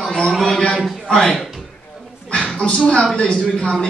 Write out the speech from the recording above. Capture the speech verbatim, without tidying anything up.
Longo again. All right. I'm so happy that he's doing comedy.